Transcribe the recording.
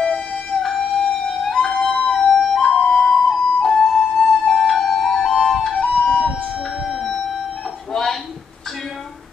1, 2.